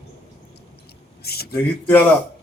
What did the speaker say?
Jagtial.